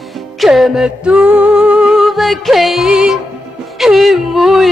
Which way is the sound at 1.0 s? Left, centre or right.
Right.